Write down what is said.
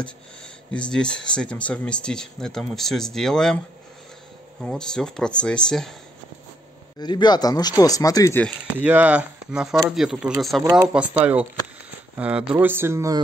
И здесь с этим совместить. Это мы все сделаем. Вот, все в процессе. Ребята, ну что, смотрите, я на Форде тут уже собрал, поставил дроссельную.